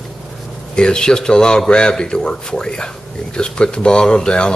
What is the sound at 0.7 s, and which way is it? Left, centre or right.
Speech, centre.